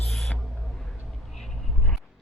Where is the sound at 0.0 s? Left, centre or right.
Centre.